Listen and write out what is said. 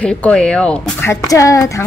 될 거예요. 가짜.